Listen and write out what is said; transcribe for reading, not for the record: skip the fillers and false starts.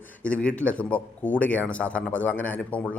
ഇത് വീട്ടിലെത്തുമ്പോൾ കൂടുകയാണ് സാധാരണ പതിവ്. അങ്ങനെ അനുഭവമുള്ള.